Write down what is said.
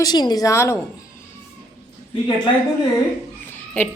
చూసింది చాలు. నీకు ఎట్లా అవుతుంది?